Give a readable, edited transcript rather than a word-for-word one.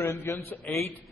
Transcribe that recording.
Corinthians 8.